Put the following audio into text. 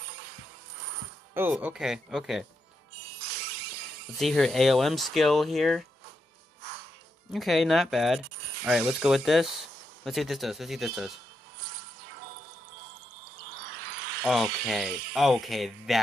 Oh, okay, okay. Let's see her AOM skill here. Okay, not bad. Alright, let's go with this. Let's see what this does. Let's see what this does. Okay, okay, that.